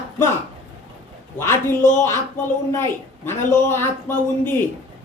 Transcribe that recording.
ఆత్మ, వాటిల్లో ఆత్మలు ఉన్నాయి, మనలో ఆత్మ ఉంది.